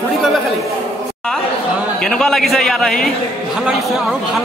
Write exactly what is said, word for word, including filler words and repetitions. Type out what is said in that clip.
কেনেকুৱা লাগিছে ইয়াত আহি? ভাল লাগিছে আৰু ভাল।